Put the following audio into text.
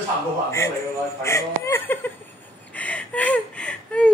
差唔多難幫你㗎啦，係咯。